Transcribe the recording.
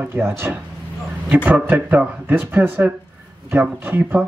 Ngiyatsha, ngiprotecta this person, ngiyamkhipha.